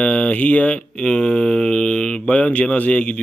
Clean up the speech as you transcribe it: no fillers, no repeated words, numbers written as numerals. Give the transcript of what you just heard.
Hiye bayan cenazeye gidiyor.